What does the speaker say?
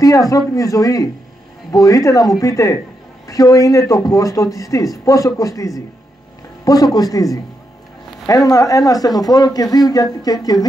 Η ανθρώπινη ζωή, μπορείτε να μου πείτε ποιο είναι το κόστος της, πόσο κοστίζει; Πόσο κοστίζει; Ένα ασθενοφόρο και δύο.